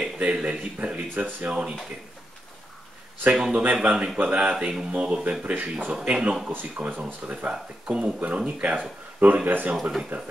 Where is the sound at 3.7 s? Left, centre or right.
Right.